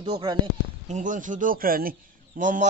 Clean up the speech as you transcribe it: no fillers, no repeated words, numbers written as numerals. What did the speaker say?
ꯁꯨꯗꯣꯛꯈ꯭ꯔꯅꯤ, ꯍꯤꯡꯒꯣꯜ ꯁꯨꯗꯣꯛꯈ꯭ꯔꯅꯤ꯫ ꯃꯃꯥ꯫